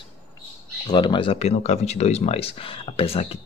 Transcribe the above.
Vale mais a pena o K22 mais. Apesar que